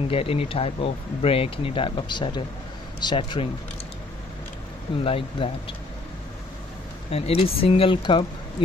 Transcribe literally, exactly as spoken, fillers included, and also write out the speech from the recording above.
Get any type of break, any type of shatter, shattering like that. And it is single cup.